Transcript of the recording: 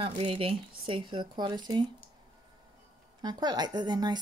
Can't really say for the quality. I quite like that they're nice.